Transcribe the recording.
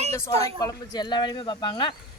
வீட்டில் சோறாக்கி குழம்பு வச்சு எல்லா வேலையுமே பார்ப்பாங்க.